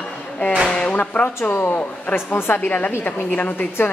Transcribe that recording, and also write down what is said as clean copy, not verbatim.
Un approccio responsabile alla vita, quindi la nutrizione.